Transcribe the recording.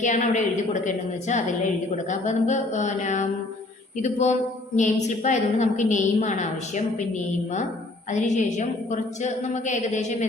അവിടെ എഴുതി കൊടുക്കേണ്ടതെന്ന് വെച്ചാൽ അതെല്ലാം എഴുതി കൊടുക്കാം. അപ്പോൾ നമുക്ക് ഇതിപ്പോൾ നെയിം സ്ലിപ്പ് ആയതുകൊണ്ട് നമുക്ക് നെയിമാണ് ആവശ്യം. അപ്പം നെയിം, അതിനുശേഷം കുറച്ച് നമുക്ക് ഏകദേശം.